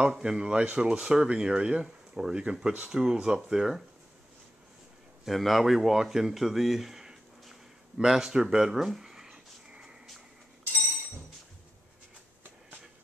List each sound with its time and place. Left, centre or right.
0.0 s speech: centre
5.2 s speech: centre
8.0 s a sound: centre